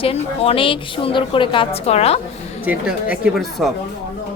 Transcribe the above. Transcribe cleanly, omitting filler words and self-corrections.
অনেক সুন্দর করে কাজ করা। চেনটা একেবারে সফট।